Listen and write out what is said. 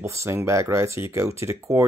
Slingbag, right? So you go to the core